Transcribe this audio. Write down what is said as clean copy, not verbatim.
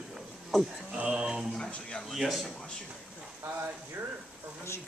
Yes? Question. You're a really